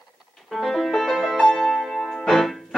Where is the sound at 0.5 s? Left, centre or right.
Centre.